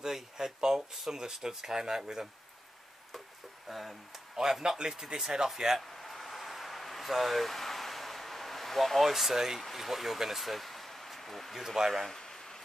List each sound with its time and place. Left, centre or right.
0.0 s speech: centre
0.7 s a sound: centre
1.4 s speech: centre
3.6 s speech: centre
4.4 s speech: centre
5.8 s a sound: centre
9.1 s speech: centre
11.5 s speech: centre